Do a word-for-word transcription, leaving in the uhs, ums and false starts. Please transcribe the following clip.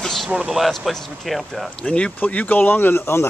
This is one of the last places we camped at. And you put you go along on, on the